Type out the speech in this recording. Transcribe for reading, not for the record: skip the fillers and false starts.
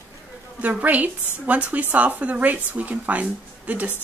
The rates, once we solve for the rates, we can find the distance.